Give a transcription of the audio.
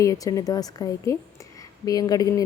వేయొచ్చండి దోసకాయకి. బియ్యం కడిగిన.